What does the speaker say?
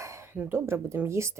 Ну, добре, будемо їсти.